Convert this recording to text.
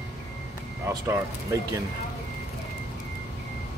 I'll start making.